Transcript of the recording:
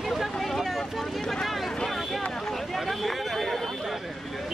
सब ले लिया है सर, ये बताएं इसके आगे आपको। अभी ले रहे हैं, अभी ले रहे हैं, अभी ले रहे हैं।